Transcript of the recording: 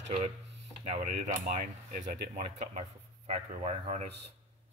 To it. Now what I did on mine is I didn't want to cut my factory wiring harness.